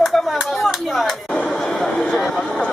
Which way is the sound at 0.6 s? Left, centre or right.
Centre.